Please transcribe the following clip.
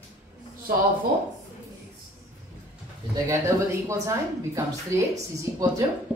Solve for x. You take that over the equal sign, becomes 3x is equal to.